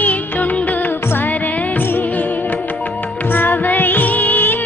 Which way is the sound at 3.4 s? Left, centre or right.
Left.